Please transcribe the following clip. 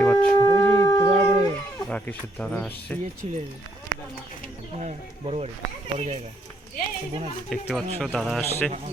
পাচ্ছ রাকেশের দাদা আসছে। বড় বাড়ি, বড় জায়গা। দেখতে পাচ্ছ দাদা আসছে।